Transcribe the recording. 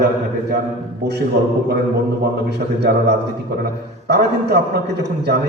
ঘাটে যান, বসে গল্প করেন বন্ধু বান্ধবের সাথে, যারা রাজনীতি করে না, তারা কিন্তু আপনাকে যখন জানে।